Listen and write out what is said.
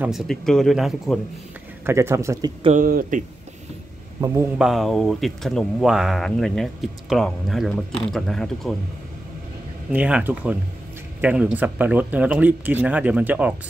ทำสติกเกอร์ด้วยนะทุกคนใครจะทำสติกเกอร์ติด มะม่วงเบาติดขนมหวานอะไรเงี้ยติดกล่องนะฮะเดี๋ยวเรามากินก่อนนะฮะทุกคน นี่ฮะทุกคน แกงเหลืองสับปะรดเราต้องรีบกินนะฮะเดี๋ยวมันจะออก